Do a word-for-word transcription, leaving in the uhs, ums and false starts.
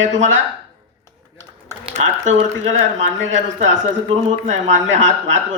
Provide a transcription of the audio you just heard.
आहे तुम्हाला? हात तर वरती गेला यार. मान्य काय? नुसतं असं असं करून होत नाही. मान्य, हात हात.